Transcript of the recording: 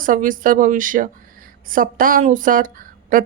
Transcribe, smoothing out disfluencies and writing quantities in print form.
सविस्तर भविष्य. सप्ताहानुसार.